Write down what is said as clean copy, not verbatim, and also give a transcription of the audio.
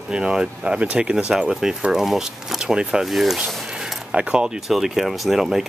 You know, I've been taking this out with me for almost 25 years. I called Utility Canvas and they don't make